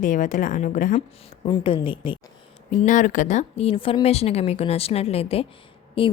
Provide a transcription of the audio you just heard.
దేవతల అనుగ్రహం ఉంటుంది. విన్నారు కదా, ఈ ఇన్ఫర్మేషన్ మీకు నచ్చినట్లయితే ఈ